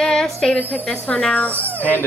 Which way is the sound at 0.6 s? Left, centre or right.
Left.